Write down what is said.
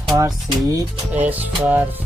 For sheep. S for.